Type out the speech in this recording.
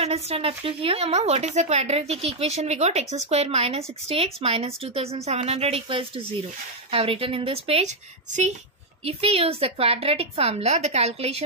Understand up to here? Amma, what is the quadratic equation we got? X square minus 60x minus 2700 equals to 0. I have written in this page. See, if we use the quadratic formula, the calculation